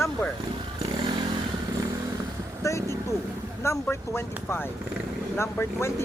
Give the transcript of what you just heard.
Number 32, number 25, number 20.